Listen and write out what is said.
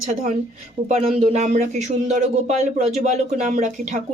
ধন। উপানন্দ নাম রাখে সুন্দর গোপাল, ব্রজবালক নাম রাখে ঠাকুর।